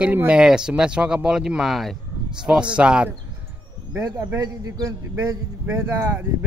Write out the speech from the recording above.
Aquele Messi, o Messi joga bola demais. Esforçado.